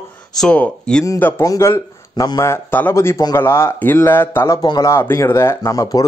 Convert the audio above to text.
So இந்த பொங்கல் நம்ம தளபதி பொங்கலா இல்லை தலை பொங்கலா அப்படிங்கிறத நம்ம பொறுத்து.